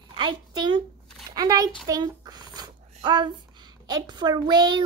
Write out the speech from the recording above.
I think and I think of it for way,